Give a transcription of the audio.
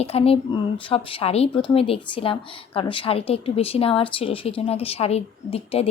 এখানে সব শাড়িই প্রথমে দেখছিলাম, কারণ শাড়িটা একটু বেশি নেওয়ার ছিল, সেই জন্য আগে শাড়ির দিকটাই।